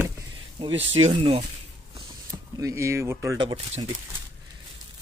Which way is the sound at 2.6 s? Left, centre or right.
Centre.